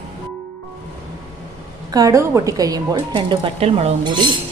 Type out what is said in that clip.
കടുക് പൊട്ടിക്കഴിയുമ്പോൾ 2 വറ്റൽമുളകും കൂടി.